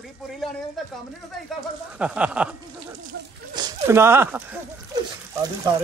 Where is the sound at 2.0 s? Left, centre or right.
Centre.